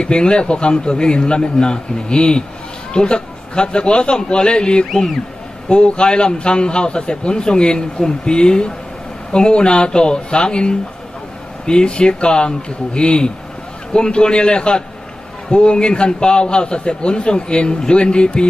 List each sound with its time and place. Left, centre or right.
0.0 s a man's voice: left